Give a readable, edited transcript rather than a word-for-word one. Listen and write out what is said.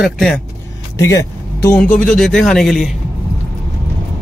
रखते हैं, ठीक है, तो उनको भी तो देते हैं खाने के लिए।